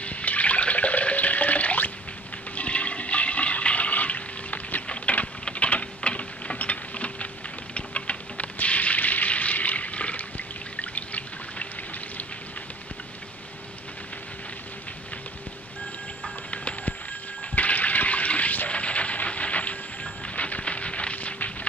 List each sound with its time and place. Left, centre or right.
0.0 s water: left
2.5 s toilet flush: left
5.4 s a sound: left
16.4 s music: left
17.6 s toilet flush: left
18.7 s a sound: left